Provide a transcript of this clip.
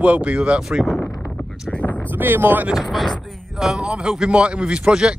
World be without Freewheel? Agree. So me and Martin are just basically, I'm helping Martin with his project.